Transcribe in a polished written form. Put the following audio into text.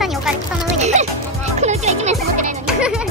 に置かれ、布団の上に置かれて。このうちは1枚しか持ってないのに。